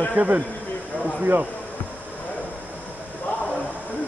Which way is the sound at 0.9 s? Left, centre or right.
Right.